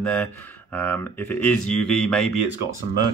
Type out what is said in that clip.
there. If it is UV, maybe it's got some mercury.